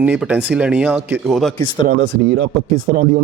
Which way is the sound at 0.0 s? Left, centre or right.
Centre.